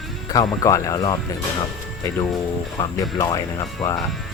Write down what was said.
เข้ามาก่อนแล้วรอบหนึ่งนะครับ ไปดูความเรียบร้อยนะครับว่า